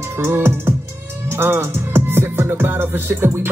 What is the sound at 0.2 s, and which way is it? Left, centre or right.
Music, right.